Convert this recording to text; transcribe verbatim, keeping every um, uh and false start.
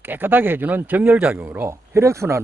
깨끗하게 해주는 정혈작용으로 혈액순환.